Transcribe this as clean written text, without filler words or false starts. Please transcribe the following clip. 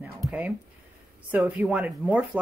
Now, okay? So if you wanted more fluff,